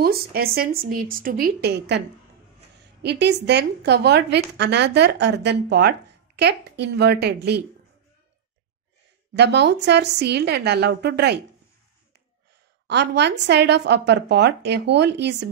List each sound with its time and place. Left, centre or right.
0.0 s a woman's voice: right
9.3 s a woman's voice: right
12.8 s a woman's voice: right